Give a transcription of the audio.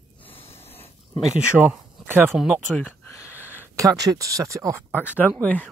Making sure, careful not to catch it, to set it off accidentally.